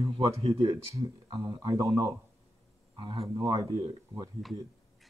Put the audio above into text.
What he did, I don't know. I have no idea what he did.